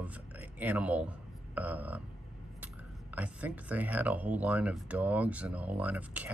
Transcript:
Animal. I think they had a whole line of dogs and a whole line of cats.